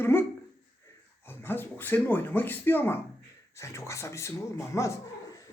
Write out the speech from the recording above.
Tırmık. Olmaz. O seninle oynamak istiyor ama. Sen çok asabisin oğlum, olmaz.